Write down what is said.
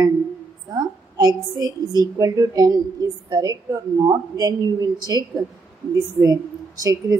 So x is equal to 10 is correct or not, then you will check this way. Check.